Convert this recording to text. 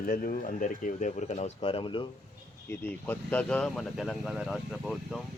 పిల్లలు అందరికీ ఉదయపూర్వక నమస్కారములు. ఇది కొత్తగా మన తెలంగాణ రాష్ట్ర ప్రభుత్వం.